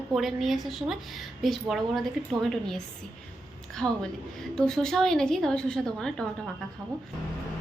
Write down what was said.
করে নিয়ে আসার সময় বেশ বড় বড় দেখে টমেটো নিয়ে এসেছি খাবো বলে। তো শসাও এনেছি, তবে শসা দেবো না, টমেটো মাখা খাবো।